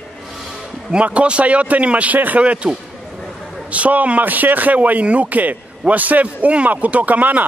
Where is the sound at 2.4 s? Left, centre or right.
Right.